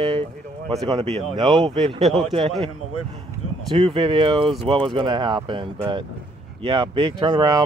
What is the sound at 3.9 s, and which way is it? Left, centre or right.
Speech, centre.